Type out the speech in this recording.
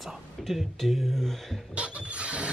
Do.